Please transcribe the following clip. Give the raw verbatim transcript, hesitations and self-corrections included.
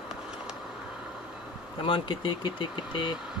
Come on, kitty, kitty, kitty.